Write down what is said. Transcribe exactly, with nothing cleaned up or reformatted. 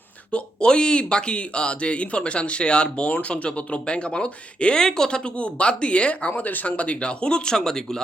তো ওই বাকি যে information, share, bond, সঞ্চয়পত্র, ব্যাংক আমানত, এই কথাটুকু বাদ দিয়ে আমাদের সাংবাদিকরা, হলুদ সাংবাদিকগুলা।